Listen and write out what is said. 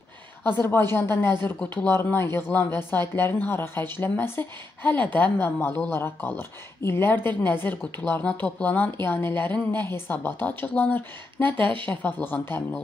Azərbaycanda nəzir qutularından yığılan vəsaitlərin hara xərclənməsi hələ də müəmmalı olaraq qalır. İllərdir nəzir qutularına toplanan ianələrin nə hesabatı açıqlanır, nə də şəffaflığın təmin olunur.